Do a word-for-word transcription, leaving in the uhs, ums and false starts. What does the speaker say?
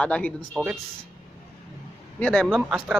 Ada hidden storage. Ini ada emblem Astra.